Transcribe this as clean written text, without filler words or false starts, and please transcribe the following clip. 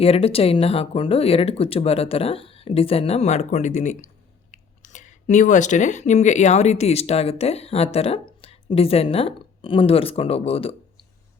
ಎರಡು ಚೈನ್ನ ಹಾಕ್ಕೊಂಡು ಎರಡು ಕುಚ್ಚು ಬರೋ ಥರ ಡಿಸೈನ್ನ ಮಾಡ್ಕೊಂಡಿದ್ದೀನಿ. ನೀವು ಅಷ್ಟೇ, ನಿಮಗೆ ಯಾವ ರೀತಿ ಇಷ್ಟ ಆಗುತ್ತೆ ಆ ಥರ ಡಿಸೈನ್ನ ಮುಂದುವರಿಸ್ಕೊಂಡು ಹೋಗ್ಬೋದು.